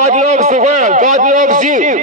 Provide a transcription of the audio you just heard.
God loves the world. God loves you.